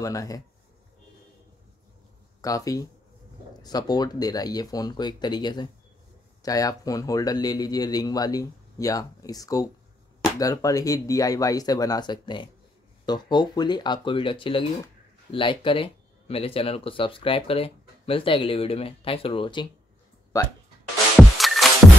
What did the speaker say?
बना है, काफ़ी सपोर्ट दे रहा है ये फ़ोन को एक तरीके से। चाहे आप फ़ोन होल्डर ले लीजिए रिंग वाली, या इसको घर पर ही DIY से बना सकते हैं। तो होपफुली आपको वीडियो अच्छी लगी हो, लाइक करें, मेरे चैनल को सब्सक्राइब करें। मिलते हैं अगले वीडियो में। Thanks for watching, bye.